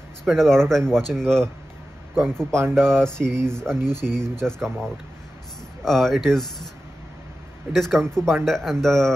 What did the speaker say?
Spent a lot of time watching the Kung Fu Panda series, a new series which has come out. It is Kung Fu Panda and the